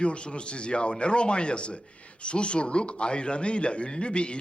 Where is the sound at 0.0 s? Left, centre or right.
Left.